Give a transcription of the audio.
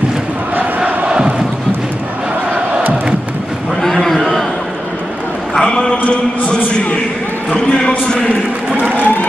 아마노준 선수에게 격려의 박수를 부탁드립니다.